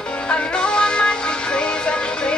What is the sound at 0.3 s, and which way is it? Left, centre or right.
Music, left.